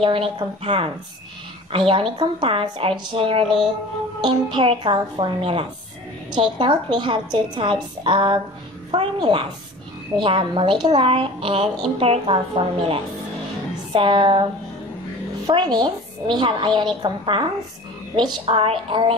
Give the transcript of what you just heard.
Ionic compounds. Ionic compounds are generally empirical formulas. Take note, we have two types of formulas. We have molecular and empirical formulas. So for this, we have ionic compounds, which are